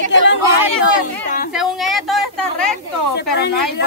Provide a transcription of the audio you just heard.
Según ella todo está recto, pero no hay.